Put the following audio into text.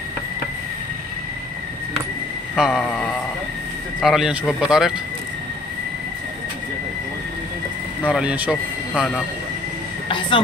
أرى لي نشوف بطريق، أرى لي نشوف. هانا. أحسن.